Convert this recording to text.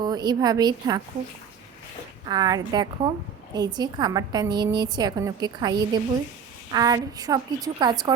এভাবেই থাকুক। আর দেখো এই যে খাবারটা নিয়ে নিয়েছি, এখন ওকে খাইয়ে দেবো। আর সব কিছু কাজকর্ম।